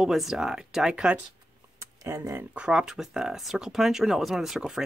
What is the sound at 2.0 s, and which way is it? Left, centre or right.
Speech, right.